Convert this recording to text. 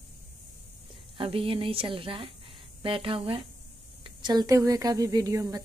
अभी ये नहीं चल रहा है, बैठा हुआ है। चलते हुए का भी वीडियो।